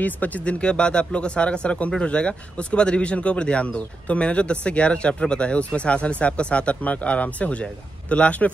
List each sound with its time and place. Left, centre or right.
0.0 s speech: left